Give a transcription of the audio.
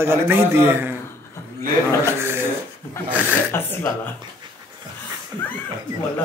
गाली नहीं दिए हैं। 80 वाला।